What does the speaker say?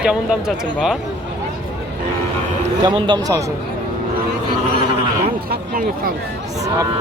কেমন দাম চাচ্ছেন বা কেমন দাম চাচ্ছেন?